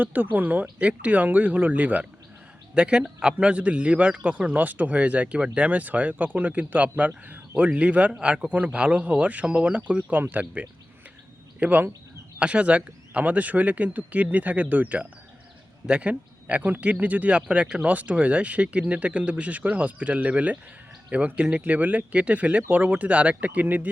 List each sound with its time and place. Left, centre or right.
0.0 s a man's voice: right
10.2 s a man's voice: right